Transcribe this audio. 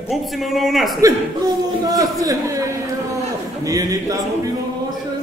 Kupcima u Novo Naselje. Novo naselje, ja. Nije ni tamo bilo loše.